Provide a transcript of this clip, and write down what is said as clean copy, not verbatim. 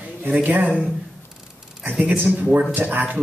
And again, I think it's important to accurately